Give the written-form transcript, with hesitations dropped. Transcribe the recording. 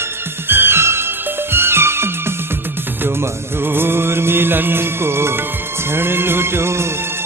त्यो मधुर मिलनको क्षण लुट्यो।